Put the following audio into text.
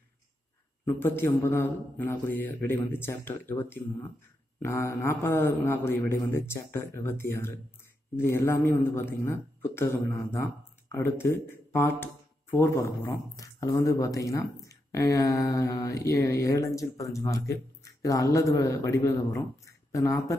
39வது வினாக்குரிய விடை வந்து சாப்டர் 23. 40வது வினாக்குரிய விடை வந்து சாப்டர் 26. இது எல்லாமே வந்து பார்த்திங்கன்னா புத்தக வினா தான். அடுத்து பார்ட் 4 பார்க்க போகிறோம். அது வந்து பார்த்திங்கன்னா 7 5 35 மார்க்கு. இது அல்லது வடிவில் வரும். இப்போ.